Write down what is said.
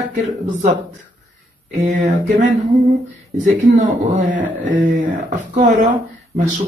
بفكر بالضبط. كمان هو زي كأنه أفكاره.